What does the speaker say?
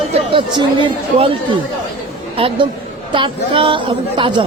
প্রত্যেকটা চিংড়ির কোয়ালিটি একদম টাটকা এবং তাজা।